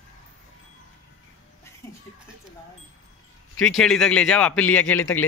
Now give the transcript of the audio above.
क्यों खेड़ी तक ले जा, वापस लिया खेड़ी तक ले।